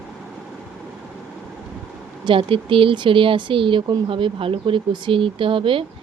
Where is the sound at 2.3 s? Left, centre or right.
Right.